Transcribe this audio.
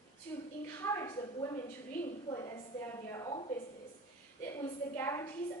To encourage the women to re-employ and start their own business, with the guarantees.